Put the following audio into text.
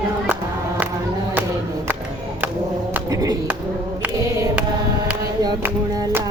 હનુમાન, એનું ઘર ગોકુળિયું કહેવાય. ગુણ.